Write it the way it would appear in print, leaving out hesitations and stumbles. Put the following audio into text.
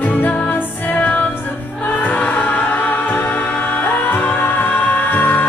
Ourselves a fire.